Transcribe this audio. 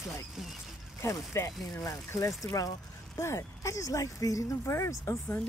Like kind of fattening and a lot of cholesterol, but I just like feeding the birds on Sunday.